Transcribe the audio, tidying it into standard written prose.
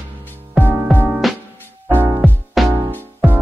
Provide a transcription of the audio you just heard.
(no speech)